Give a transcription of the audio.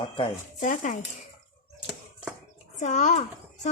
ไก่ สอไก่ ซอ